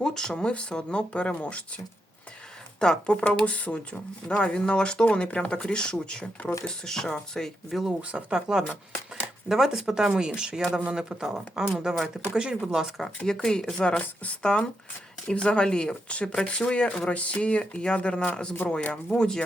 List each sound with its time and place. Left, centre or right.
0.0 s speech: centre
2.8 s speech: centre
8.1 s speech: centre
13.1 s speech: centre